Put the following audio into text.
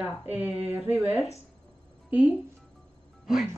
Reverse y... Bueno.